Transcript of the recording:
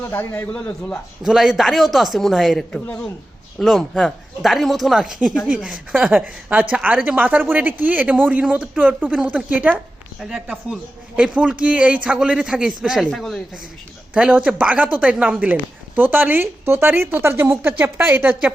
দাড়ি না, এগুলো হলো ঝোলা। ঝোলা, এই দাড়িও তো আছে মনে হয় এর একটু। এগুলো রুম। লোম, হ্যাঁ, দাড়ির মতন আর কি। আচ্ছা, আর এই যে মাথার উপরে এটা কি? এটা মুরগির মতো টুপির মতন কি এটা? এটা একটা ফুল। এই ফুল কি এই ছাগলেরই থাকে স্পেশালি? ছাগলেরই থাকে বেশিরভাগ। তাহলে হচ্ছে বাঘা তোতা এর নাম দিলেন। তোতারি, তোতারি, তোতার যে মুখটা চ্যাপটা, এটা।